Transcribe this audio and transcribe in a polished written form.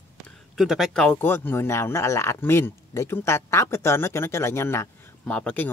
Chúng ta phải coi của người nào nó là admin để chúng ta táp cái tên nó cho nó trả lời nhanh nè. Một là cái người.